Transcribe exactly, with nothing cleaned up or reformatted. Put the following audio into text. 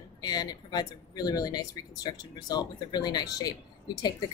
and it provides a really, really nice reconstruction result with a really nice shape. You take the